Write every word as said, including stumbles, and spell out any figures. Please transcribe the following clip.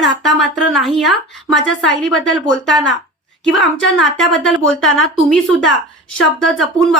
आता मात्र नाही हा. माझ्या सायलीबद्दल बोलताना किंवा आमच्या नात्याबद्दल बोलताना तुम्ही सुद्धा शब्द जपून.